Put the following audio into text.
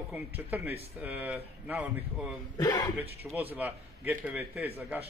14 navalnih, reći ću, vozila GPVT za gašenje.